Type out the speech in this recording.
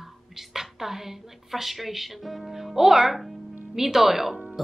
Which is 답답해, like frustration. Or 믿어요.